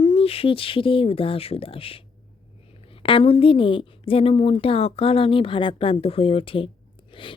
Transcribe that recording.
শিরশিরে উদাস উদাস। এমন দিনে যেন মনটা অকারণে ভারাক্রান্ত হয়ে ওঠে।